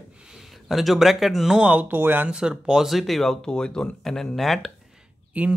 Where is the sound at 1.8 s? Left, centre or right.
Right.